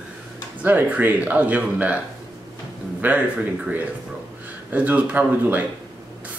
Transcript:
It's very creative. I'll give him that. Very freaking creative, bro. This dude's probably do like